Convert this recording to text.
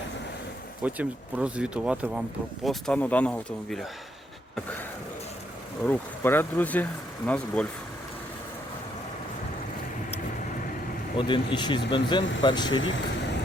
Потім прозвітувати вам по стану даного автомобіля. Так, рух вперед, друзі, у нас гольф. 1,6 бензин, перший рік.